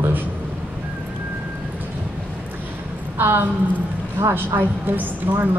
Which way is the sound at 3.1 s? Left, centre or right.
Right.